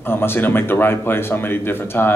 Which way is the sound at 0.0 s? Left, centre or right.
Left.